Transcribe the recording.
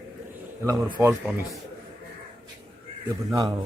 எல்லாம் ஒரு falls promise. எப்படின்னா.